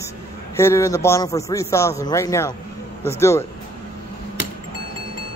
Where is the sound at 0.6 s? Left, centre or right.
Centre.